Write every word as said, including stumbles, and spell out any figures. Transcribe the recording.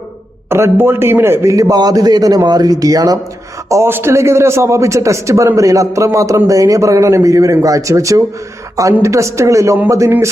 Red ball ടീമിന് വലിയ ബാധ്യതയായി തന്നെ മാറിയിരിക്കുകയാണ്. ഓസ്ട്രേലിയക്കെതിരെ സമാപിച്ച ടെസ്റ്റ് പരമ്പരയിൽ അത്രമാത്രം ദയനീയ പ്രകടനം ഇരുവരും കാഴ്ചവെച്ചു. അഞ്ച് ടെസ്റ്റുകളിൽ ഒമ്പത് ഇന്നിംഗ്സ്.